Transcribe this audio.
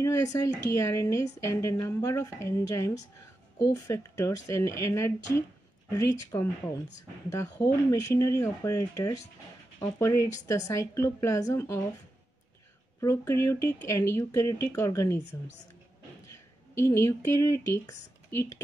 Aminoacyl tRNAs and a number of enzymes, cofactors, and energy-rich compounds. The whole machinery operates the cytoplasm of prokaryotic and eukaryotic organisms. In eukaryotics, it